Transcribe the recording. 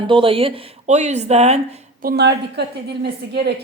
Dolayı. O yüzden bunlar dikkat edilmesi gereken.